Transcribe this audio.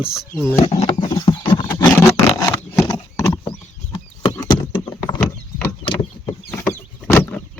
ఉన్నాయి.